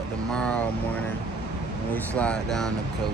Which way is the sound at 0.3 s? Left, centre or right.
Centre.